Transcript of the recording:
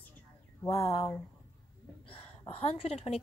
Wow. 120.